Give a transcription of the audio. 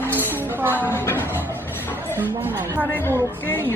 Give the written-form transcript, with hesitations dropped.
소바, 카레 고로케.